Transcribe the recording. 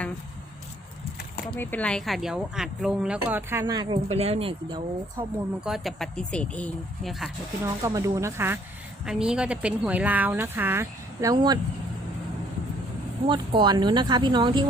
ก็ไม่เป็นไรค่ะ เดี๋ยวอัดลงแล้วก็ถ้านาคลงไปแล้วเนี่ย เดี๋ยวข้อมูลมันก็จะปฏิเสธเองเนี่ยค่ะเดี๋ยวพี่น้องก็มาดูนะคะ อันนี้ก็จะเป็นหวยลาวนะคะ แล้วงวดก่อนนู้นนะคะ พี่น้องที่